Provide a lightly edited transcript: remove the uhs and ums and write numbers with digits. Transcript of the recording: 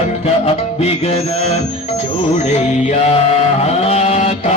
Ambigara Chowdaiah.